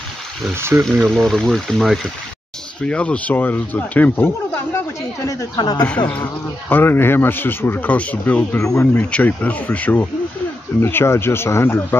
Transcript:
There's certainly a lot of work to make it. The other side of the temple. I don't know how much this would have cost to build, but it wouldn't be cheap, that's for sure. And they charge us 100 bucks.